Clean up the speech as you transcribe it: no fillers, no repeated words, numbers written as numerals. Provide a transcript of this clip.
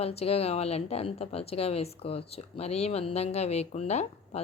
పలుచగా కావాలంటే అంత పలుచగా వేసుకోవచ్చు, మరీ మందంగా వేయకుండా.